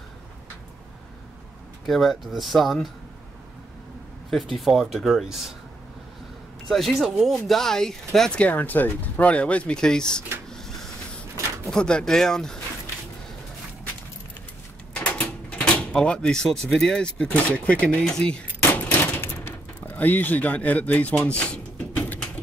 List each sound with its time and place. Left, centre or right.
1.9 s speech: centre
4.3 s speech: centre
6.7 s speech: centre
8.3 s speech: left
10.5 s printer: centre
11.6 s speech: centre
15.0 s speech: left
18.7 s gunshot: left
19.9 s speech: left